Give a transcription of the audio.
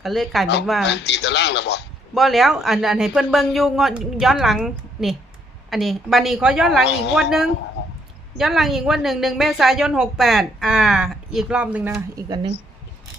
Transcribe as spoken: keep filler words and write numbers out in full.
ก็เลยกลายเป็นว่า ตีตารางแล้วบ่ บ่แล้วอันอันให้เพิ่นเบิ่งอยู่งวดย้อนหลังนี่ อันนี้บัดนี้ขอย้อนหลังอีกงวดหนึง ย้อนหลังอีกงวดหนึ่งหนึ่งเมษายนหกแปดอ่า อีกรอบหนึ่งนะอีกอันหนึ่ง